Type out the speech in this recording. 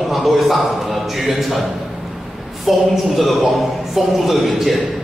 通常都会上什么呢？绝缘层，封住这个光，封住这个元件。